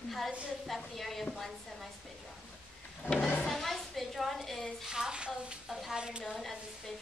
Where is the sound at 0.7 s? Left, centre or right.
Centre.